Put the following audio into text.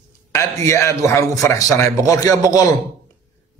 Aad iyo aad waxaan ugu faraxsanahay 100%.